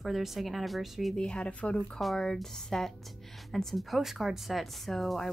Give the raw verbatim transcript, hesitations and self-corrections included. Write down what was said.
For their second anniversary, they had a photo card set and some postcard sets, so I